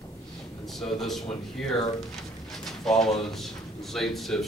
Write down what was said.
And so this one here follows Zaitsev